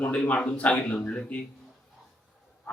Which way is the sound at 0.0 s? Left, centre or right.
Left.